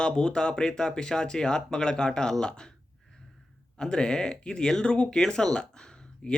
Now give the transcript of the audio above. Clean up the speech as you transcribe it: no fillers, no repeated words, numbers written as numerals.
ಭೂತ, ಪ್ರೇತ, ಪಿಶಾಚಿ, ಆತ್ಮಗಳ ಕಾಟ ಅಲ್ಲ. ಅಂದರೆ ಇದು ಎಲ್ರಿಗೂ ಕೇಳಿಸಲ್ಲ.